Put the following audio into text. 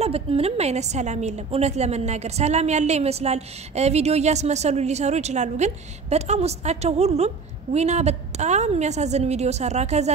ምንም አይነት ሰላም የለም። እውነት ለመናገር ሰላም ያለ ይመስላል። ቪዲዮ እያስመሰሉ ሊሰሩ ይችላሉ፣ ግን በጣም ውስጣቸው ሁሉም ዊና በጣም የሚያሳዝን ቪዲዮ ሰራ። ከዛ።